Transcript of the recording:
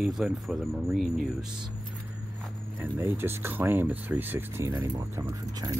Cleveland for the marine use. And they just claim it's 316 anymore coming from China.